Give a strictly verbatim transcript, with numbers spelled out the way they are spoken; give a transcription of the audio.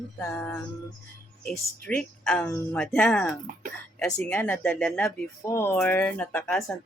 Tang strict ang madam. Kasi nga nadala na before, natakasan.